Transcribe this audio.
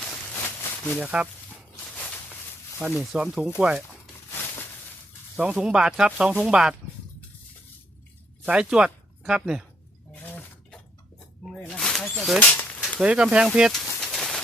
นี่แหละครับ วันนี้สวมถุงกล้วย สองถุงบาทครับสองถุงบาท สายจวดครับเนี่ย เคยกำแพงเพชร